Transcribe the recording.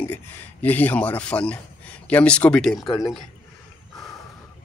यही हमारा फ़न है कि हम इसको भी टेम कर लेंगे।